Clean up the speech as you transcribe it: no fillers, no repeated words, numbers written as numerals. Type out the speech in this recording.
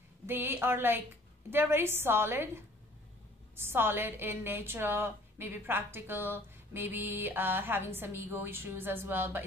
They are like, they're very solid in nature, maybe practical, maybe having some ego issues as well, but